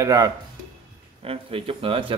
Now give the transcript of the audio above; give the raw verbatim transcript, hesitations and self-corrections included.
R. Thì chút nữa sẽ.